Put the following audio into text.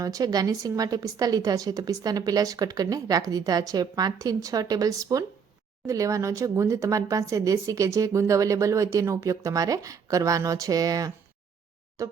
છે. ગાર્નિશિંગ માટે પિસ્તા લીધા છે, તો પિસ્તાને પહેલાં જ કટ કરીને રાખી દીધા છે. 5થી 6 ટેબલ સ્પૂન ગુંદ લેવાનો છે. ગુંદ તમારી પાસે દેશી કે જે ગુંદ અવેલેબલ હોય તેનો ઉપયોગ તમારે કરવાનો છે. તો